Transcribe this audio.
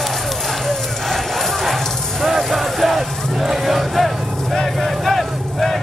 Megadeth! Megadeth! Megadeth!